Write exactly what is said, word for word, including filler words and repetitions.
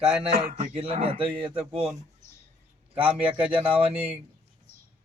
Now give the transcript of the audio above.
काय नाही, ठेकेला नेता येतं कोण, काम एकाच्या नावाने.